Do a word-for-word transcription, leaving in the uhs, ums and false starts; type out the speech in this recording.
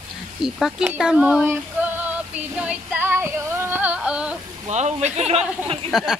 Ipakita mo. Pinoy ko, Pinoy tayo. Wow, may kulot.